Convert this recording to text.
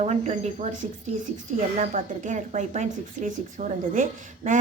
124, 60, 60 எல்லாம் பார்த்துருக்கேன். எனக்கு 5.6364 வந்தது.